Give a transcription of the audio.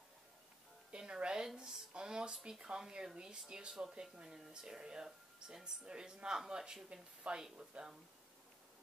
In Reds almost become your least useful Pikmin in this area, since there is not much you can fight with them.